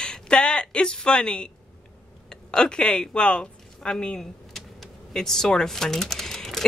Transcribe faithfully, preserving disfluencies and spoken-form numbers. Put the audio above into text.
That is funny. Okay, well, I mean, it's sort of funny.